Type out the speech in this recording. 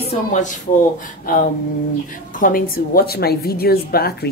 So much for coming to watch my videos back.